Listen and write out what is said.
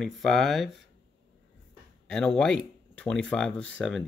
25 and a white, 25 of 70.